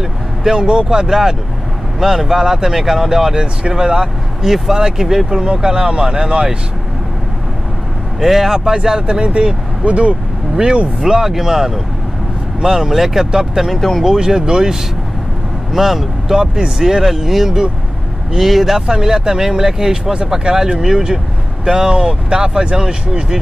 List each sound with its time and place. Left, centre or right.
0.4 s speech: centre
0.7 s speech: right
0.9 s speech: centre
8.2 s speech: centre
8.6 s speech: centre
9.0 s speech: right
10.5 s speech: right
11.1 s speech: centre
13.7 s speech: centre
14.0 s speech: right
15.7 s speech: centre
16.3 s speech: right; by 18.9 s centre
18.9 s speech: right